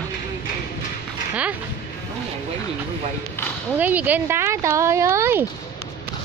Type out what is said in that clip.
Hả? Ủa cái gì kìa người ta, trời ơi.